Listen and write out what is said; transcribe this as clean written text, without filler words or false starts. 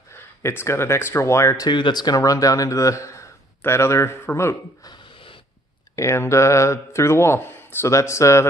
It's got an extra wire too that's going to run down into that other remote and through the wall. So that's